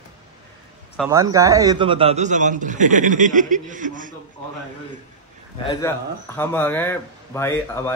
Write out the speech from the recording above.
सामान कहाँ है ये तो बता दो, सामान तो है नहीं। सामान तो और आएगा। ऐसा हम आ गए भाई हमारे।